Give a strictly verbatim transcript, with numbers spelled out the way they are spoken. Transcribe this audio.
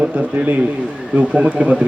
ಅಂತೇಳಿ ಉಪಮುಖ್ಯಮಂತ್ರಿ.